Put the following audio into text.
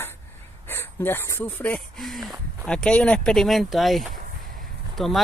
De azufre. Aquí hay un experimento ahí. Tomar.